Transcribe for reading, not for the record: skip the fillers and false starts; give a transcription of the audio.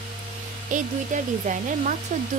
এই দুইটা ডিজাইনের মাত্র।